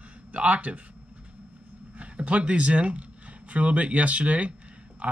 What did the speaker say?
The Octave. I plugged these in for a little bit yesterday.